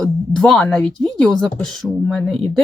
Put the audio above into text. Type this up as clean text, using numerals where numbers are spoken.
Два навіть відео запишу. У мене іде.